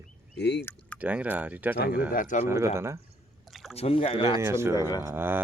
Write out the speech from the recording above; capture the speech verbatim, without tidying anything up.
এই ট্যাংরা, রিটা ট্যাংরা। চরগোদা, চরগোদা। না? ছন গাগরা, ছন গাগরা। হ্যাঁ।